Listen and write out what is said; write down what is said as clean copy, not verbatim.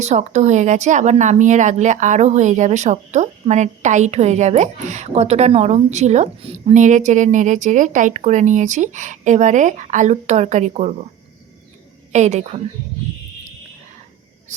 শক্ত হয়ে গেছে, আবার নামিয়ে রাখলে আরও হয়ে যাবে শক্ত, মানে টাইট হয়ে যাবে। কতটা নরম ছিল, নেড়ে চেড়ে নেড়ে চেড়ে টাইট করে নিয়েছি। এবারে আলুর তরকারি করব। এই দেখুন।